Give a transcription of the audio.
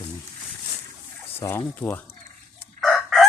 สองตัว